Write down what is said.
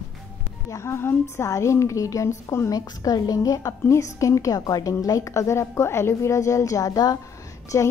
यहाँ हम सारे इंग्रेडिएंट्स को मिक्स कर लेंगे अपनी स्किन के अकॉर्डिंग। लाइक अगर आपको aloe vera gel ज़्यादा चाहिए।